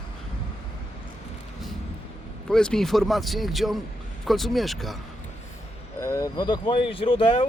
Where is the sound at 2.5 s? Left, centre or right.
Centre.